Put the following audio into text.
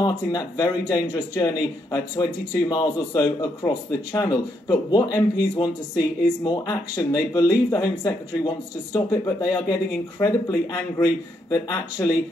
Starting that very dangerous journey 22 miles or so across the Channel. But what MPs want to see is more action. They believe the Home Secretary wants to stop it, but they are getting incredibly angry that actually